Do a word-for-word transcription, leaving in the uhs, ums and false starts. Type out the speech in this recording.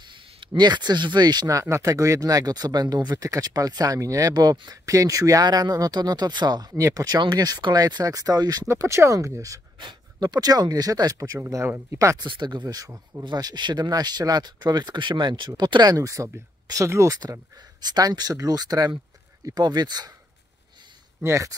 Nie chcesz wyjść na, na tego jednego, co będą wytykać palcami, nie? Bo pięciu jara, no, no to, no to co? Nie pociągniesz w kolejce, jak stoisz? No pociągniesz. No pociągniesz, ja też pociągnąłem. I patrz, co z tego wyszło. Kurwa, siedemnaście lat, człowiek tylko się męczył. Potrenuj sobie, przed lustrem. Stań przed lustrem i powiedz, nie chcę.